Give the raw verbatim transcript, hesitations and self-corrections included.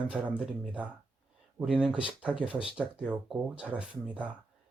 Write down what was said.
사람들입니다. 우리는 그 식탁에서 시작되었고 자랐습니다.